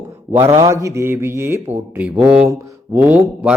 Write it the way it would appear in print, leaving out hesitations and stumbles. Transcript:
வராகி தேவியே போற்றிவோம். ஓம்.